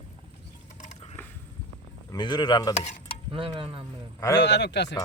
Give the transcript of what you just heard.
মিজুরি রান্না দি। না না না। আরে। আরেকটা আছে।